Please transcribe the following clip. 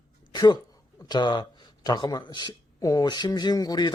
큐. 자, 잠깐만. 심심구리.